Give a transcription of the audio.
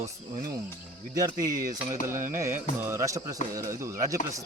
ಏನು ವಿದ್ಯಾರ್ಥಿ ಸಮಯದಲ್ಲೇ ರಾಷ್ಟ್ರ ಪ್ರಶಸ್ತಿ, ಇದು ರಾಜ್ಯ ಪ್ರಶಸ್ತಿ.